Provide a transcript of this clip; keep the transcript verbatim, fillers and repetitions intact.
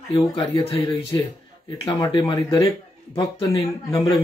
એવું કાર્ય થઈ રહ્યું છે. એટલા માટે મારી દરેક ભક્તની નમ્ર.